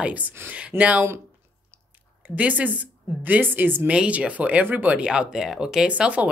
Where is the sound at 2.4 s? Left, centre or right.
Right.